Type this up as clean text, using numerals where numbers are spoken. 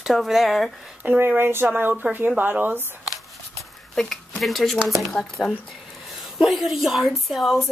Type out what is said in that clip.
to over there and rearranged all my old perfume bottles. Like vintage ones, I collect them. When I go to yard sales.